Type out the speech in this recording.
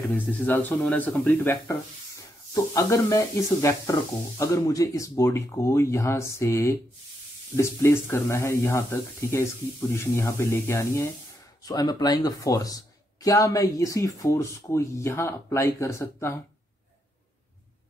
Means this is also known as a complete vector. तो अगर मैं इस वेक्टर को, अगर मुझे इस बॉडी को यहां से डिस्प्लेस करना है यहां तक, ठीक है, इसकी पोजीशन यहां पे लेके आनी है, so I am applying the force. क्या मैं इसी फोर्स को यहां अप्लाई कर सकता हूं?